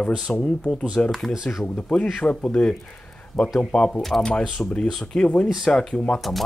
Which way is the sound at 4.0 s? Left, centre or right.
Centre.